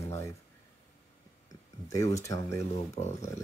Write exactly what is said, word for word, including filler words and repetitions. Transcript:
Life. They was telling their little bros, like,